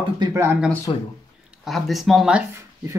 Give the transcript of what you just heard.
To prepare, I'm gonna show you. I have this small knife. If you